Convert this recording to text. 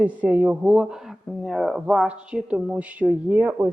Його важче, тому що є ось.